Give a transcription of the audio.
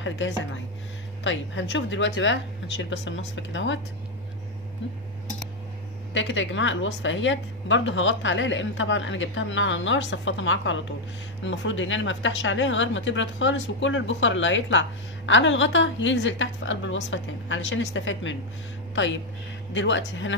جاهزة معايا. طيب هنشوف دلوقتي بقى، هنشيل بس المصفى كده اهوت. ده كده يا جماعة الوصفة اهيت، برضو هغطي عليها لأن طبعا أنا جبتها من على النار صفتها معاكم على طول. المفروض ان أنا ما افتحش عليها غير ما تبرد خالص، وكل البخار اللي هيطلع على الغطا ينزل تحت في قلب الوصفة تاني علشان نستفاد منه. طيب دلوقتي.